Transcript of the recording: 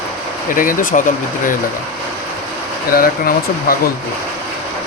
এটা কিন্তু সাঁওতাল বিদ্রোহের এলাকা। এর আর একটা নাম হচ্ছে ভাগলপুর।